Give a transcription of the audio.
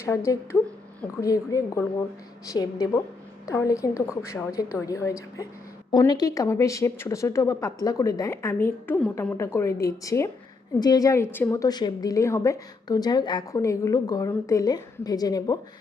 সাহায্যে একটু ঘুরিয়ে ঘুরিয়ে গোল গোল শেপ দেব, তাহলে কিন্তু খুব সহজে তৈরি হয়ে যাবে। অনেকেই কাবাবের শেপ ছোটো ছোটো বা পাতলা করে দেয়, আমি একটু মোটা মোটা করে দিচ্ছি। যে যার ইচ্ছে মতো শেপ দিলেই হবে। তো যাই হোক, এখন এগুলো গরম তেলে ভেজে নেব।